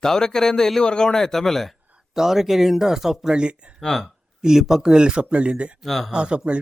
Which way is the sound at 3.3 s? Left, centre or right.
Right.